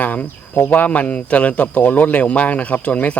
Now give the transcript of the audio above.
ำพบว่ามันเจริญเติบโตรวดเร็วมากนะครับ จนไม่ส